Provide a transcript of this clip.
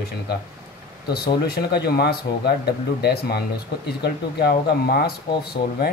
का। तो सॉल्यूशन का जो मास होगा W dash मान लो उसको, is equal to क्या होगा, mass of solvent.